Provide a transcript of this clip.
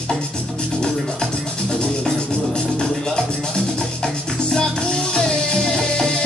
Sacúdela, sacúdela, sacúdela, sacúdela. ¡Sacude!